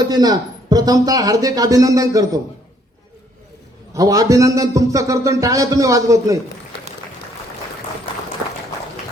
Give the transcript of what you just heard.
वतीनं प्रथमतः हार्दिक अभिनंदन करतो. अहो, अभिनंदन तुमचं करतो आणि टाळ्या तुम्ही वाजवत नाही.